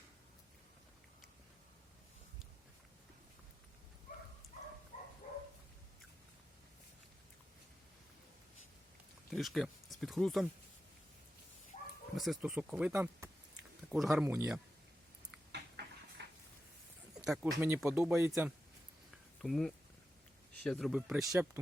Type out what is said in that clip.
Трішки з підхрустом. М'ясисто соковита. Також гармонія. Також мені подобається, тому ще зробив прищеп.